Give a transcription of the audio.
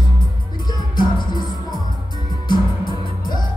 You can't touch this one.